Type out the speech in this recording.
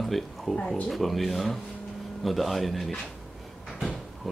Wait, hold firmly. No, the eye and then it.